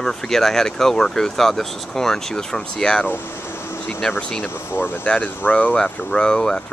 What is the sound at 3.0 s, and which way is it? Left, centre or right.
Vehicle, left.